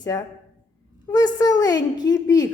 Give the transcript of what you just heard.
Веселенький біг.